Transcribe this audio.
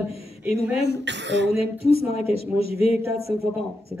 Et nous-mêmes, on aime tous Marrakech. Moi, j'y vais 4-5 fois par an. C'est